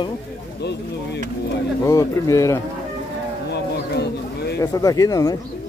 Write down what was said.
12 novinhas boas. Boa, primeira. Uma mocada no meio. Essa daqui não, né?